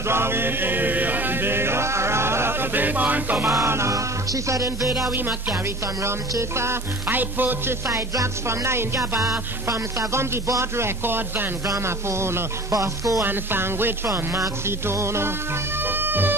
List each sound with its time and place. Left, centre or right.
0.1 s chant: right
3.4 s music: right
6.5 s speech: right
7.1 s music: right
7.9 s speech: right
11.6 s speech: right
12.7 s music: right
13.2 s speech: right
15.8 s music: right